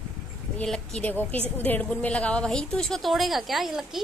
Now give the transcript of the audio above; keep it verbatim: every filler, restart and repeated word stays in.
ये लक्की देखो किस उधेड़बुन में लगा हुआ, भाई तू इसको तोड़ेगा क्या ये लक्की?